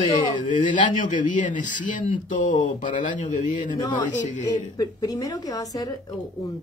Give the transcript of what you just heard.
Del año que viene, siento para el año que viene, me parece que... Primero que va a ser un